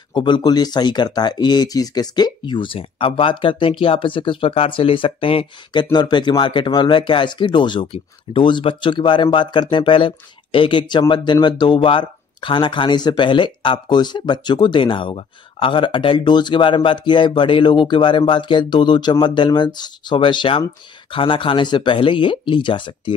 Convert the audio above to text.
को बिल्कुल ये सही करता है। ये चीज़ के इसके यूज़ हैं। अब बात करते हैं कि आप इसे किस प्रकार से ले सकते हैं, कितने रुपए की मार्केट में है, क्या इसकी डोज होगी। डोज बच्चों के बारे में बात करते हैं पहले, एक एक चम्मच दिन में 2 बार खाना खाने से पहले आपको इसे बच्चों को देना होगा। अगर अडल्ट डोज के बारे में बात की जाए, बड़े लोगों के बारे में बात की जाए, 2-2 चम्मच दिन में सुबह शाम खाना खाने से पहले ये ली जा सकती है।